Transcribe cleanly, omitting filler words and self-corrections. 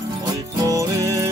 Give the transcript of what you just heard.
Hoy florece.